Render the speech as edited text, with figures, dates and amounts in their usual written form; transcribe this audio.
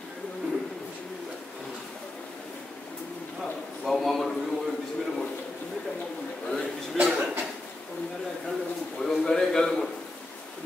Ba Mamadou wi o bisimilla mon. O wi bisimilla mon. O yo ngare galle mon.